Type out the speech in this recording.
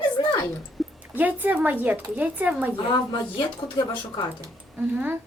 Не знаю. Яйце в маєтку, яйце в маєтку. А в маєтку треба шукати. Угу.